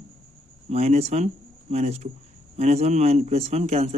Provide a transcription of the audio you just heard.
Minus 1 minus 2 minus 1 plus 1 cancel.